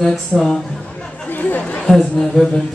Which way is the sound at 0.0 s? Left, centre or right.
Centre.